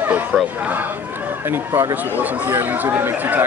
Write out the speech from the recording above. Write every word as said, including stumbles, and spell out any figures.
Go pro, you know. Any progress with Olsen Pierre? He was able to make two tackles.